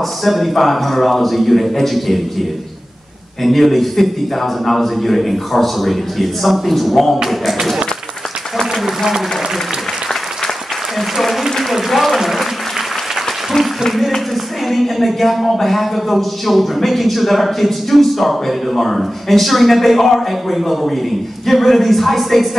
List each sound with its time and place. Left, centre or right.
0.2 s speech: centre
3.4 s speech: centre
8.8 s applause: centre
11.0 s applause: centre
13.6 s a sound: centre
14.3 s speech: centre